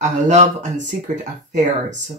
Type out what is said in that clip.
Love and secret affairs.